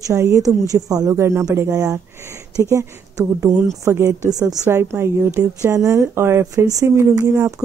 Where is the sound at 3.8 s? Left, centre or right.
Right.